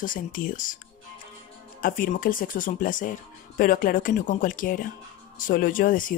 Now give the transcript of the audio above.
Sentidos. Afirmo que el sexo es un placer, pero aclaro que no con cualquiera. Solo yo decido.